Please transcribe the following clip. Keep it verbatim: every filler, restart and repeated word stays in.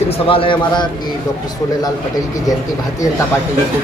सवाल है हमारा कि डॉक्टर सोनेलाल पटेल की जयंती भारतीय जनता पार्टी में।